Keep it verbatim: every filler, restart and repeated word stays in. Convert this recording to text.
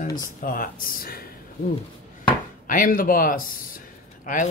Thoughts. Ooh. I am the boss. I